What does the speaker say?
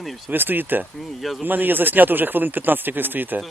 Ви стоїте. Ні, я У мене є заснято вже хвилин 15, як ви стоїте.